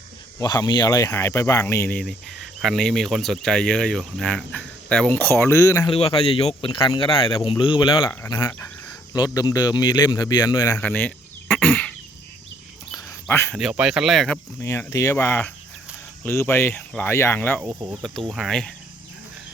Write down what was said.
ว่ามีอะไรหายไปบ้างนี่นี่นี่คันนี้มีคนสนใจเยอะอยู่นะฮะแต่ผมขอรื้อนะหรือว่าเขาจะยกเป็นคันก็ได้ แต่ผมรื้อไปแล้วล่ะนะฮะ รถเดิมๆมีเล่มทะเบียนด้วยนะคันนี้ ไปเดี๋ยวไปคันแรกครับเนี่ยTFR รื้อไปหลายอย่างแล้ว โอ้โห ประตูหาย